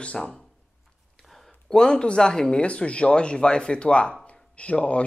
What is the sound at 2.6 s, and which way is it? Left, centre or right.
Speech, left.